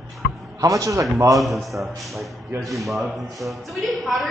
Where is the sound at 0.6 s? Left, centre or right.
Right.